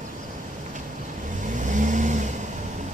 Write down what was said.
(no speech)